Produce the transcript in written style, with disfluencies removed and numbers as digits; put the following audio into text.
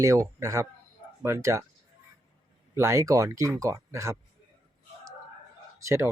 เร็วนะครับ มันจะ ไหลก่อนกลิ้งก่อนนะครับ เช็ดออก